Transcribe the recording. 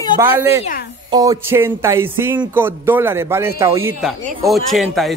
Vale $85, vale esta ollita. 85.